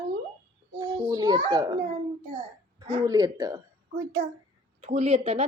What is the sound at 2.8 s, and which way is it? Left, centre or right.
Speech, centre.